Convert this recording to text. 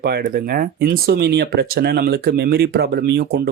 ஆயிடுதுங்க. Insomnia பிரச்சனை நம்மளுக்கு memory ப்ராப்ளமையும் கொண்டு